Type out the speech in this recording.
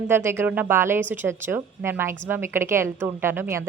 దగ్గర ఉన్న బాలయేసు చర్చ్. నేను మాక్సిమం ఇక్కడికే వెళ్తూ ఉంటాను. మీ అందరికీ.